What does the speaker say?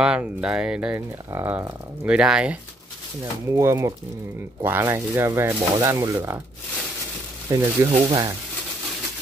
Đây người Đài ấy là mua một quả này thì giờ về bỏ ra ăn một lửa. Đây là dưa hấu vàng.